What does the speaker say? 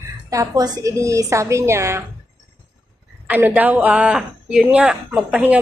Tapos, idi sabi niya, ano daw, yun nga, magpahinga.